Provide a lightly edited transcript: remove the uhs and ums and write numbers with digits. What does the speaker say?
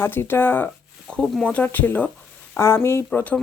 ভাজিটা খুব মজার ছিল। আর আমি এই প্রথম।